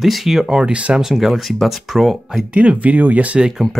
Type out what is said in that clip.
These here are the Samsung Galaxy Buds Pro. I did a video yesterday comparing